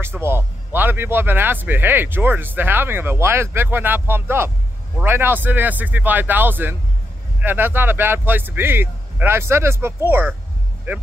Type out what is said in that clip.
First of all, a lot of people have been asking me, hey, George, it's the halving of it. Why is Bitcoin not pumped up? Well, right now sitting at 65,000, and that's not a bad place to be. And I've said this before. In